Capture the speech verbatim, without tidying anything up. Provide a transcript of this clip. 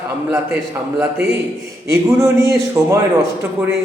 সামলাতে সামলাতে এগুলো নিয়ে সময় নষ্ট করে।